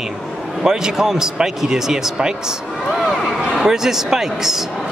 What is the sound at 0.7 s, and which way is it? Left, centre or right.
Speech, centre.